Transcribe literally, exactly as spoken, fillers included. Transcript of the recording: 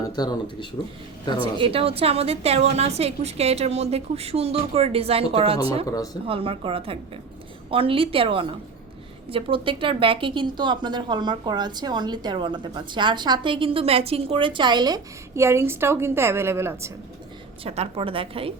তেরো আনা থেকে শুরু, তেরো আনা। আচ্ছা, এটা হচ্ছে আমাদের তেরো আনা আছে, একুশ ক্যারেটের মধ্যে খুব সুন্দর করে ডিজাইন করা আছে, হলমার্ক করা আছে। হলমার্ক করা থাকবে। অনলি তেরো আনা। যে প্রত্যেকটার ব্যাকে কিন্তু আপনাদের হলমার্ক করা আছে, অনলি তেরো আনাতে পাচ্ছি। আর সাথে কিন্তু ম্যাচিং করে চাইলে ইয়াররিংসটাও কিন্তু অ্যাভেলেবেল আছে। আচ্ছা, তারপরে দেখাই।